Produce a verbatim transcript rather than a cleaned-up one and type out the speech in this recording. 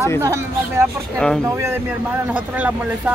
Sí. No se me va a olvidar porque ah. El novio de mi hermana, nosotros la molestábamos.